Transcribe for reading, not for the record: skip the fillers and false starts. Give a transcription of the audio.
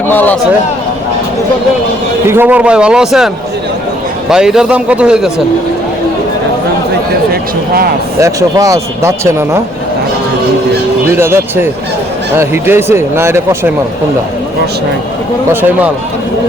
মাল আছে। কি খবর ভাই, ভালো আছেন? ভাই এটার দাম কত হয়ে গেছেন? 105। 105। যাচ্ছে না? না দুইটা যাচ্ছে। হ্যাঁ, হিটে আইছে না? এটা কষাই মাল কোনটা? কষাই মাল।